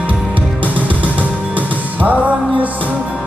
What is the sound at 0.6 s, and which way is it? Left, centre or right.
Music, right.